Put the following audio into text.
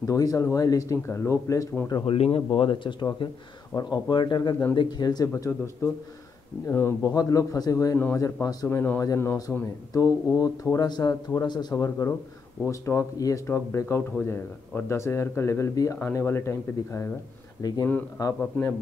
2 ही साल हुआ है लिस्टिंग का, लो placed promoter holding है, बहुत अच्छा स्टॉक है। और ऑपरेटर का गंदे खेल से बचो दोस्तों, बहुत लोग फंसे हुए हैं 9,500 में, 9,900 में, तो वो थोड़ा सा सब्र करो, ये स्टॉक ब्रेकआउट हो जाएगा और 10,000 का लेवल भी आने वाले टाइम पे दिखाएगा। लेकिन आप अपने